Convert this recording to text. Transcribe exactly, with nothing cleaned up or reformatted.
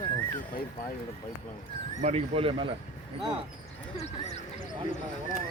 Pipe பாயோட pipe. அம்மா, நீங்கள் போகலையா மேலே?